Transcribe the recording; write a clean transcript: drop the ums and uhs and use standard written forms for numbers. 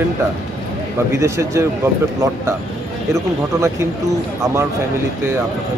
বা বিদেশের যে গল্পের প্লটটা, এরকম ঘটনা কিন্তু আমার ফ্যামিলিতে, আপনার।